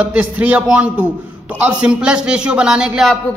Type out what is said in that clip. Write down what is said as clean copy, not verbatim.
32, 3/2। तो अब simplest ratio बनाने के लिए आपको।